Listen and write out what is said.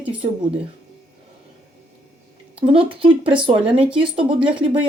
І все буде. Воно чуть присоляне тісто, бо для хліба.